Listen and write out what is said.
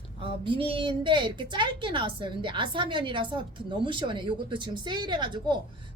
미니인데 이렇게 짧게 나왔어요. 근데 아사면이라서 너무 시원해. 요것도 지금 세일해가지고.